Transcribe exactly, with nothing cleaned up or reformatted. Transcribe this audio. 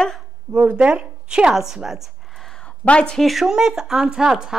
որ դեռ չի ասված։ Բայց հիշում եք անցած։